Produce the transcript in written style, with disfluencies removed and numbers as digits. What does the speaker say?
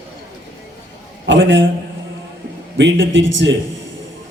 അവന് വീണ്ടും തിരിച്ച്.